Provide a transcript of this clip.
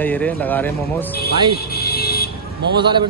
ये रे लगा रहे हैं मोमोज। भाई मोमोज वाले।